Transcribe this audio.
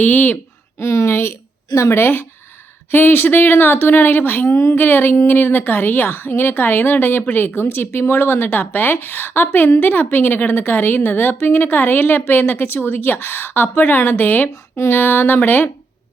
ഈ നമ്മുടെ ഇഷിതയുടെ നാത്തൂനാണെങ്കിൽ ഭയങ്കര ഇങ്ങനെ ഇരുന്ന് കരയുക. ഇങ്ങനെ കരയുന്ന കണ്ടു കഴിഞ്ഞപ്പോഴേക്കും ചിപ്പിമോള് വന്നിട്ട് അപ്പ എന്തിനാ അപ്പ ഇങ്ങനെ കിടന്ന് കരയുന്നത്, അപ്പം ഇങ്ങനെ കരയല്ലേ അപ്പേ എന്നൊക്കെ ചോദിക്കുക. അപ്പോഴാണ് ദേ നമ്മുടെ